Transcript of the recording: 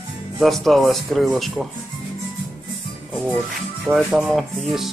Досталось крылышку. Вот. Поэтому есть.